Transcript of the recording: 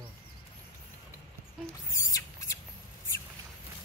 (no speech)